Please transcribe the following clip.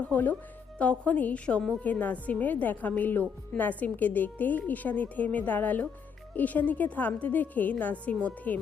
হলো, তখনই সম্মুখে নাসিমের দেখা মিলল। নাসিমকে দেখতেই ঈশানী থেমে দাঁড়ালো। ঈশানীকে থামতে দেখে নাসিমও থেমে।